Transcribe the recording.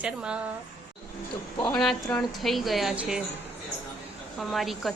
શર્મા. તો 2:45 થઈ ગયા છે. અમારી.